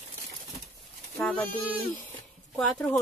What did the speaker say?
Tava de 4